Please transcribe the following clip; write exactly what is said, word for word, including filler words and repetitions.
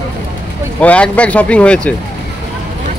ও এক bag shopping হয়েছে।